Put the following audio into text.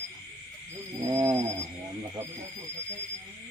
เนี่ยหอมนะครับ